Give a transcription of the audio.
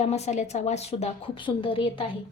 या मसाल्याचा वाससुद्धा खूप सुंदर येत आहे.